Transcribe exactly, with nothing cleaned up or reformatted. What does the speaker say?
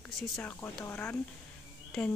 sisa kotoran dan.